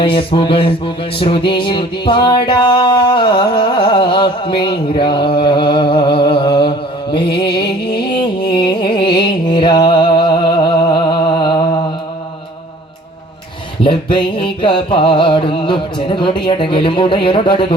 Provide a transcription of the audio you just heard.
പുകൾ ശ്രുതിയിൽ പാടാ മേരാ മേരാ. ലബ്ബൈക പാടുന്നു ജനകൊടിയടങ്ങലും ഉടയനോടടുക്കുന്നു.